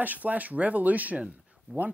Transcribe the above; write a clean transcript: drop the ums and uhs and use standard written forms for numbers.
Flash Revolution.